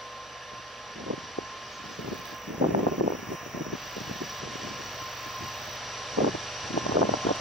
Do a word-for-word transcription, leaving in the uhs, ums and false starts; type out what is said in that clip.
(no speech)